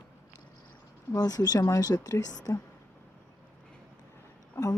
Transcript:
Вас вже майже 300. А